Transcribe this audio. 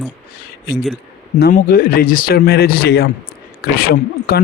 എങ്കിൽ നമുക്ക് register marriage ചെയ്യാം. കൃഷും.